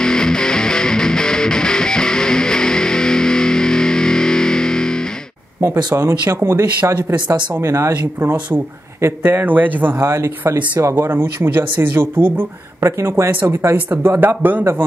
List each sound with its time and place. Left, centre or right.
0.0 s music: centre
6.2 s speech: right
7.1 s speech: right
7.6 s speech: right
7.9 s speech: right
10.0 s speech: right
12.8 s speech: right
14.0 s speech: right